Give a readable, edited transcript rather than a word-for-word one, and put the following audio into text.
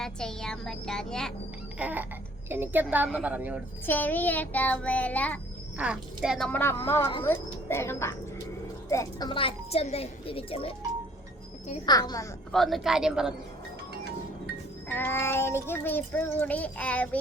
ചെയ്യാൻ പറ്റാഞ്ഞ. എനിക്കെന്താന്ന് പറഞ്ഞു കൊടുത്തു. ചെവി കേൾക്കാൻ മേല. ആ, ദേ നമ്മുടെ അമ്മ വന്ന്, ദേ കണ്ട, ദേ നമ്മുടെ അച്ഛൻ ദേ ഇരിക്കുന്നത്. ഇച്ചിരി ഫോൺ വന്നു. അപ്പൊ ഒന്ന് കാര്യം പറഞ്ഞു. എനിക്ക് BP കൂടി.